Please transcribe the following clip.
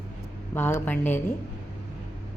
బాగా పండేది.